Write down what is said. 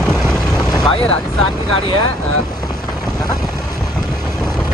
भाई राजस्थान की गाड़ी है ना?